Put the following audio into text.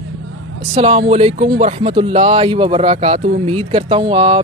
अस्सलामुअलैकुम वरहमतुल्लाहि वबरकातुहू। उम्मीद करता हूँ आप।